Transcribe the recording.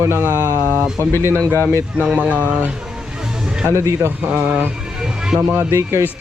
Ng pambili ng gamit ng mga ano dito, ng mga daycare.